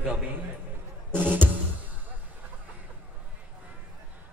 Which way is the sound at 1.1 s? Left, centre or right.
Right.